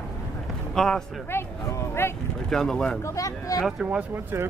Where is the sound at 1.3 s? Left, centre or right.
Left.